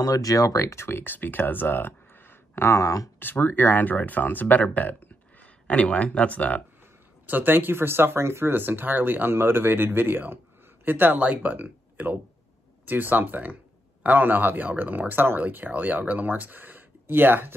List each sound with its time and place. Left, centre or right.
0.6 s speech: left
0.8 s speech: left
7.2 s speech: right